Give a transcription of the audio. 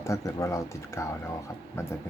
ถ้าเกิดว่าเราติดกาวแล้วครับ มันจะเป็น